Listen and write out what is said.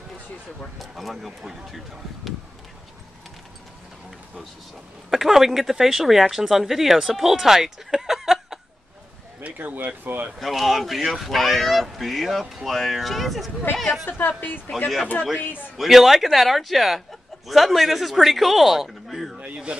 Issues are working. I'm not going to pull you too tight. I'm going to close this up. But come on, we can get the facial reactions on video, so pull tight. Make her work for it. Come on, be a player. Be a player. Jesus Christ. Pick up the puppies, pick up the puppies. Wait, You're liking that, aren't you? Suddenly this is pretty cool. Like in the mirror. Now you've got